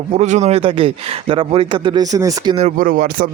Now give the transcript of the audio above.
প্রয়োজন হয়ে থাকে, যারা পরীক্ষাতে রয়েছেন স্ক্রিনের উপরে হোয়াটসঅ্যাপ।